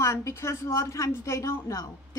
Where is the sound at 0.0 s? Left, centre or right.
Left.